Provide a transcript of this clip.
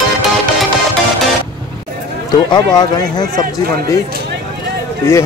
तो अब आ गए हैं सब्जी मंडी। तो ये।